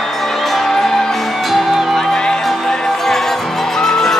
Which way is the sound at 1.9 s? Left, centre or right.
Centre.